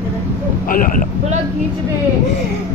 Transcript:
आजा आजा। थोड़ा खींच दे।